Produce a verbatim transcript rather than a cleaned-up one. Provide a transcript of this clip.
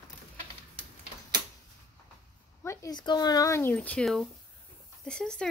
What is going on, you two? This is their